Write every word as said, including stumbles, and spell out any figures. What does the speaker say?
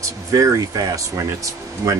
Very fast when it's when.